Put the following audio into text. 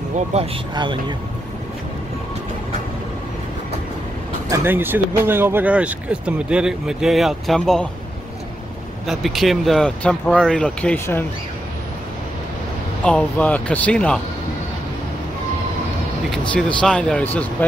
Wabash Avenue. And then you see the building over there is the Medea Temple. That became the temporary location of casino. You can see the sign there. It says